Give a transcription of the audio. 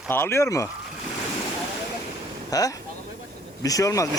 Ağlıyor mu? He? Bir şey olmaz, bir